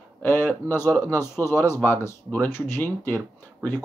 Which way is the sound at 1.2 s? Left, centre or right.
Left.